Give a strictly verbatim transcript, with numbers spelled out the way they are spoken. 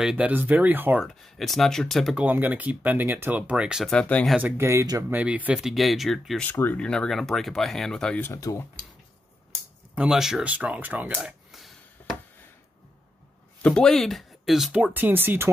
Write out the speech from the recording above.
That is very hard. It's not your typical, I'm gonna keep bending it till it breaks. If that thing has a gauge of maybe fifty gauge, you're, you're screwed. You're never gonna break it by hand without using a tool. Unless you're a strong, strong guy. The blade is fourteen C twenty.